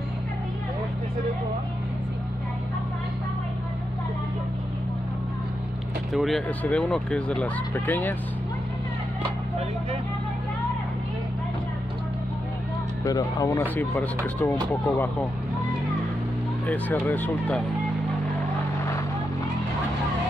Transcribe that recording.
Categoría SD1, que es de las pequeñas. Pero aún así parece que estuvo un poco bajo ese resultado.